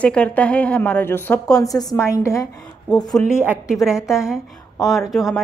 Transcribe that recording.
करता है। हमारा जो सबकॉन्शियस माइंड है वो फुल्ली एक्टिव रहता है और जो हमारे।